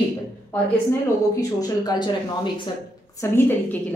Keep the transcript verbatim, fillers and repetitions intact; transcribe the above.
और इसने लोगों की social, culture, economic सभी तरीके की।